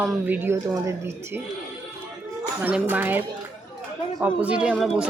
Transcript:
Video তোমাদের দিচ্ছি, মানে মায়ের অপোজিটে আমরা বসে।